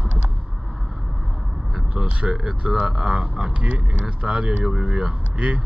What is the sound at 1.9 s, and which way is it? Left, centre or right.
Speech, right.